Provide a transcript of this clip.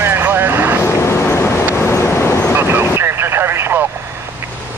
Go ahead. Chief, just heavy smoke.